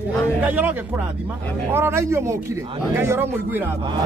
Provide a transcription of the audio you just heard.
Ngai arogĩkũrathima oro na inyuĩ mũkire, Ngai oromũiguĩra tha.